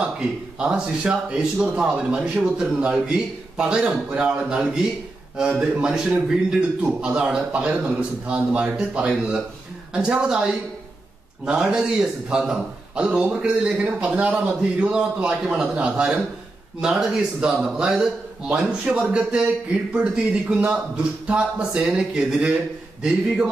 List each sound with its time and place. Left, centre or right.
0.6 s a man's voice: centre